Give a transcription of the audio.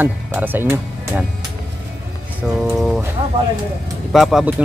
Para sa inyo. Yan. So, ipapaabot ko.